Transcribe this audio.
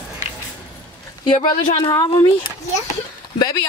Your brother trying to hop on me? Yeah. Baby,